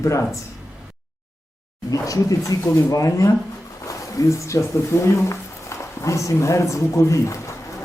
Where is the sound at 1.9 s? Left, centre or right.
Left.